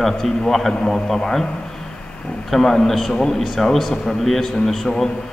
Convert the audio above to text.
ذاتي ل1 مول طبعا، وكما أن الشغل يساوي صفر. ليش؟ لأن الشغل.